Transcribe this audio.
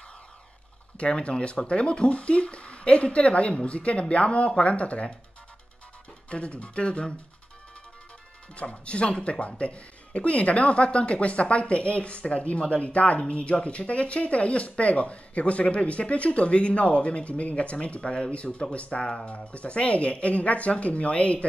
Chiaramente non li ascolteremo tutti. E tutte le varie musiche, ne abbiamo 43. Insomma, ci sono tutte quante. E quindi niente, abbiamo fatto anche questa parte extra di modalità, di minigiochi, eccetera, eccetera. Io spero che questo gameplay vi sia piaciuto. Vi rinnovo ovviamente i miei ringraziamenti per aver visto tutta questa serie. E ringrazio anche il mio hater.